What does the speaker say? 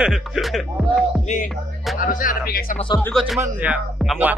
Ini harusnya ada pickaxe sama sword juga, cuman ya nggak muat.